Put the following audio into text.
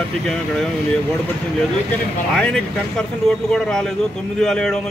పార్టీకి ఏమి ఇక్కడ ఏమి ఓడిపడిచింది లేదు. ఆయనకి 10% ఓట్లు కూడా రాలేదు. 9,700.